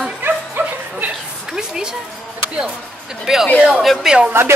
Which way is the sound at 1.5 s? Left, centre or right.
Centre.